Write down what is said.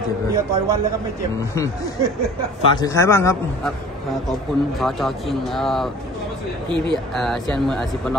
เจ็บเลย เนี่ยต่อยวันแล้วก็ไม่เจ็บ ฝากถึงใครบ้างครับ ครับขอบคุณสจคิงแล้ว พี่เซียนมวยอาชีพ